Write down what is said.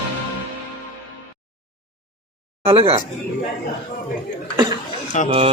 झालं का?